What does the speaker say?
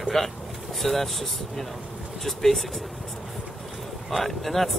Okay, so that's just, you know, just basic sleeping stuff. All right, and that's